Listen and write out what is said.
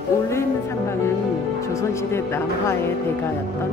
운림산방은 조선시대 남화의 대가였던